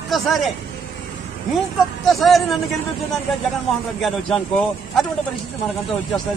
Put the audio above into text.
ఇంకొకసారి నన్ను గెలిపించడానికి జగన్మోహన్ రెడ్డి గారు వచ్చానుకో, అటువంటి పరిస్థితి మనకంతా వచ్చేస్తుంది.